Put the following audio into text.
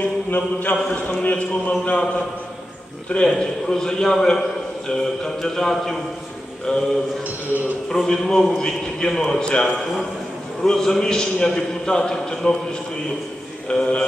Набуття представницького мандата. Третє. Про заяви кандидатів про відмову від єдиного центру, про заміщення депутатів Тернопільської.